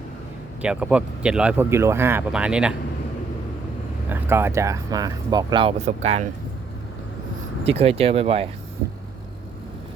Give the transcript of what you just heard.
เกี่ยวกับพวก 700 พวกยูโร 5 ประมาณนี้นะ ก็จะมาบอกเล่าประสบการณ์ ที่เคยเจอบ่อยๆ